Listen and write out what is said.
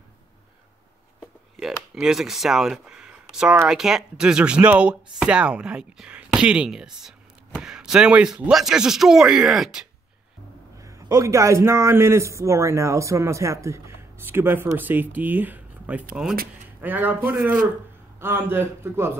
Yeah, music sound. Sorry, I can't, there's no sound. I kidding is. So anyways, let's get destroy it! Okay guys, now I'm in his floor right now, so I must have to scoop out for safety for my phone. And I got to put another, the gloves.